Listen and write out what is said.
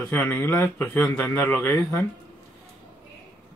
Prefiero en inglés, prefiero entender lo que dicen.